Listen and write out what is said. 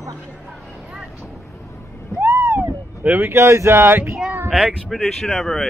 Here we go, Zach. Yeah. Expedition Everest.